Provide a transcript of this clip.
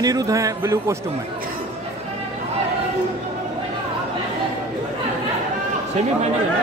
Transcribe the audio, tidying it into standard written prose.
अनिरुद्ध हैं blue costume में। Semifinal है।